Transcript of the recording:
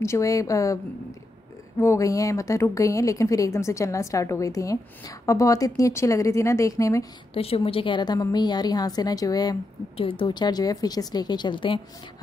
जो है वो हो गई हैं, मतलब रुक गई हैं, लेकिन फिर एकदम से चलना स्टार्ट हो गई थी ये। और बहुत इतनी अच्छी लग रही थी ना देखने में। तो शुभ मुझे कह रहा था मम्मी यार यहाँ से ना जो है जो दो चार जो है फिशेस लेके चलते हैं।